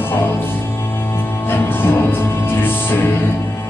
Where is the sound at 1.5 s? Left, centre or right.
Left.